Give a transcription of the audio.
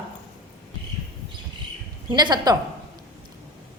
என்ன சத்தம்?